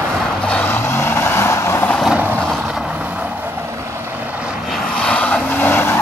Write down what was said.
(no speech)